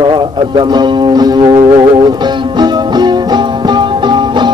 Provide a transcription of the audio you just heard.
Atamam.